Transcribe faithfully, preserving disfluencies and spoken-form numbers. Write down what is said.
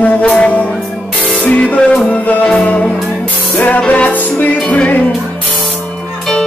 Wall, see the love there that's sleeping.